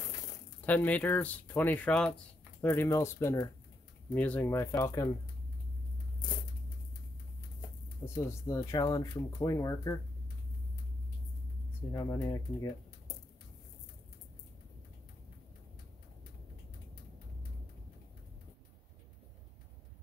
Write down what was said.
10 meters, 20 shots, 30 mil spinner. I'm using my Falcon. This is the challenge from Coinworker. See how many I can get.